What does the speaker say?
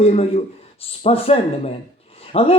Спасенними. Але